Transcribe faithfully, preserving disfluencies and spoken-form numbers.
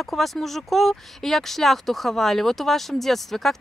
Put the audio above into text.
У вас мужиков и як шляхту хавалі? Вот у вашем детстве как?